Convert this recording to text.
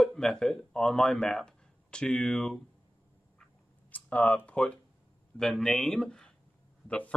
Method on my map to put the name, the